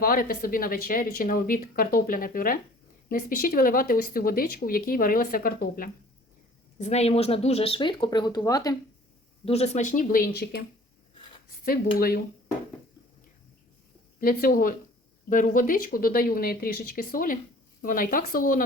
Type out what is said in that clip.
Варите собі на вечерю чи на обід картопляне пюре, не спішіть виливати ось цю водичку, в якій варилася картопля. З неї можна дуже швидко приготувати дуже смачні блинчики з цибулею. Для цього беру водичку, додаю в неї трішечки солі, вона і так солона.